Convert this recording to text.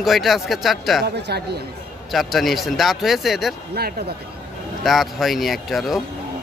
কয়টা আজকে? চারটা। চারটা নিয়ে এসেছেন। দাঁত হয়েছে এদের? না, এটা দাঁত হয়নি একটারও।